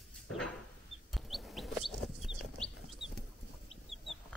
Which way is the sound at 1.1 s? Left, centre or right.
Centre.